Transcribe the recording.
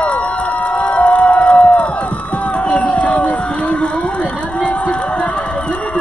Izzy Thomas came home, and up next to bat is number